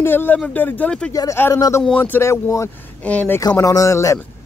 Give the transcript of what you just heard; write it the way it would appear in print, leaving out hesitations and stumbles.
The 11th day, the jellyfish got to add another one to that one, and they coming on the 11th.